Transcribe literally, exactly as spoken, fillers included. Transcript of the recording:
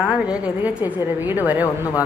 രാവിലെ ലതിക ചേച്ചിയുടെ വീട് വരെ ഒന്ന് വന്നു.